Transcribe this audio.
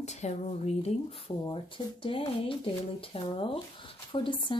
Tarot reading for today, Daily Tarot for December.